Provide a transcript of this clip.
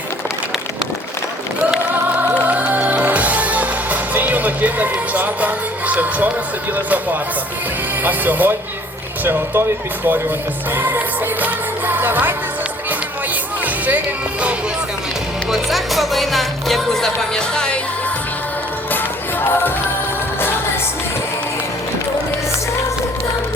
Ці юнаки та дівчата ще вчора сиділи за партами, а сьогодні вже готові підкорювати світ. Давайте зустрінемо їх щирими оплесками, бо це хвилина, яку запам'ятають усі.